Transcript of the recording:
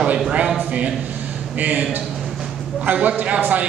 Charlie Brown fan, and I lucked out finding